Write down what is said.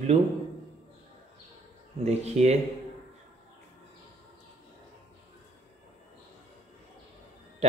Blue देखिए।